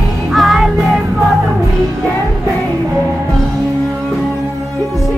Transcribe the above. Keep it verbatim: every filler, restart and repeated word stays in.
I live for the weekend, baby. Get to see.